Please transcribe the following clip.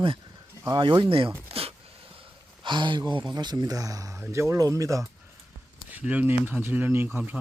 아, 요 있네요. 아이고, 반갑습니다. 이제 올라옵니다. 신령님, 산신령님 감사합니다.